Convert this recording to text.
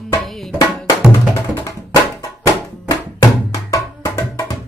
लगा।